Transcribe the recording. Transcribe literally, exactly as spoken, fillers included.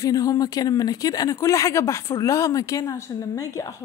هنا هو مكان المناكير. أنا كل حاجة بحفر لها مكان عشان لما اجي أحط.